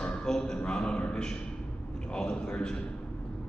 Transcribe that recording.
Our Pope and Ronald our Bishop, and all the clergy.